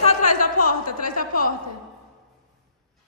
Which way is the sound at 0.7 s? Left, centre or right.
Left.